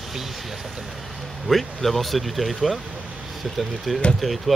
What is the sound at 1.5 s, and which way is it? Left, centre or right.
Speech, centre.